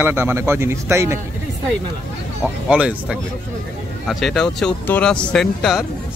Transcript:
মেলাটা মানে কয়দিন স্থায়ী নাকি? এটা স্থায়ী মেলা, অলওয়েজ থাকবে। আচ্ছা, এটা হচ্ছে উত্তরা সেন্টার।